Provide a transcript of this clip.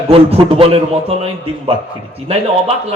গোল ফুটবলের মতো নয়, ডিম্বাকৃতি। নাইলে অবাক।